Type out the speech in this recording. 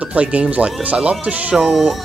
To play games like this. I love to show